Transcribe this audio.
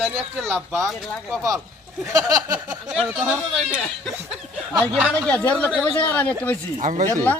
একটা লাভ বা কপাল। ভাই কি মানে কি জের একটা পাইছে আর আমি একটা পাইছি। আমি পাইছি। জেরলা।